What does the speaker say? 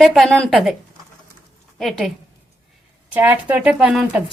పని ఉంటుంది. ఏంటి చాటుతోటే పని ఉంటుంది.